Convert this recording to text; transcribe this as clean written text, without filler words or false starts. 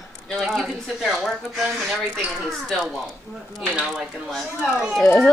And like you can sit there and work with them and everything, and he still won't. You know, like unless.